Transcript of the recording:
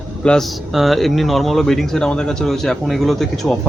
Plus এমনি নর্মালও bedding set আমাদের কাছে রয়েছে। এখন এগুলোতে কিছু অফার।